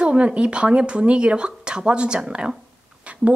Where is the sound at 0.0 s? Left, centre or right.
Right.